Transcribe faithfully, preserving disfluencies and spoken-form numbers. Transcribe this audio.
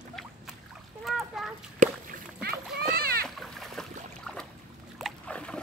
Come out, Josh. I can't.